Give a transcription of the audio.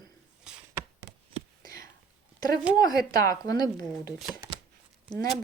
Тривоги, так, вони будуть. Не.